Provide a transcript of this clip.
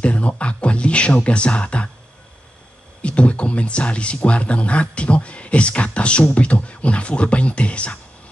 Desiderano acqua liscia o gasata. I due commensali si guardano un attimo e scatta subito una furba intesa.